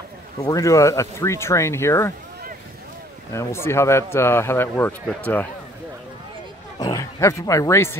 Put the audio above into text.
But we're gonna do a three train here, and we'll see how that works. But I have to put my race